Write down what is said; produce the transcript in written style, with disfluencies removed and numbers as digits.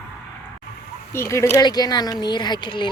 ಈ ಗಿಡಗಳಿಗೆ ನಾನು ನೀರು ಹಾಕಿರಲಿಲ್ಲ.